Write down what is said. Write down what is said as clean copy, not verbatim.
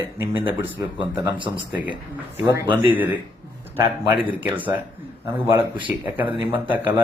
ನಿಮ್ಮಿಂದ ಬಿಡಿಸ್ಬೇಕು ಅಂತ ನಮ್ಮ ಸಂಸ್ಥೆಗೆ. ಇವತ್ತು ಬಂದಿದ್ದೀರಿ, ಸ್ಟಾರ್ಟ್ ಮಾಡಿದಿರಿ ಕೆಲಸ. ನನಗೆ ಬಹಳ ಖುಷಿ. ಯಾಕಂದ್ರೆ ನಿಮ್ಮಂಥ ಕಲಾ.